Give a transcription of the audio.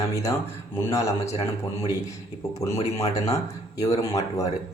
தான் முன்னாள் அமைச்சரான பொன்முடி. இப்போ பொன்முடி மாட்டினா இவரும் மாட்டுவார்.